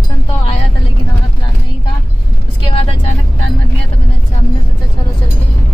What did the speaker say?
तो आया था लेकिन हमारा प्लान नहीं था। उसके बाद अचानक प्लान बन गया तो हमने सोचा चलो चलते हैं।